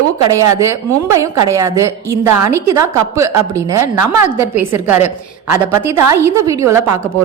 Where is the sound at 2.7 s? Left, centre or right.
Centre.